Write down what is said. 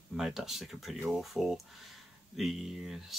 Made that sticker pretty awful. The